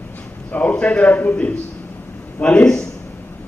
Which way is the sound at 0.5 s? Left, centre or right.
Left.